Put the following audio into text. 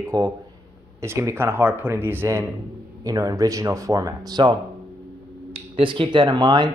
It's gonna be kind of hard putting these in, you know, in original format. So just keep that in mind.